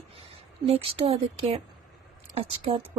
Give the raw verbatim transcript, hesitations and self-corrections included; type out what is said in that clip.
Next ಅದಕ್ಕೆ ಅಚ್ಕಾರದ.